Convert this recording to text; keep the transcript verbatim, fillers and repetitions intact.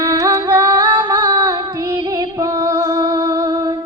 রাঙা মাটির পথ।